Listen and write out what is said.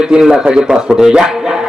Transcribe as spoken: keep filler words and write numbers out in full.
तीन लाखाचे पासपोर्ट हे घ्या.